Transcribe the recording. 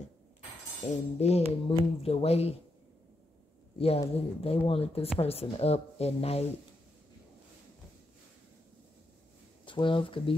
and then moved away. Yeah, they wanted this person up at night. 12 could be